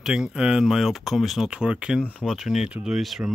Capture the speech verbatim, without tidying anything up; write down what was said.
And my Opcom is not working. What we need to do is remove.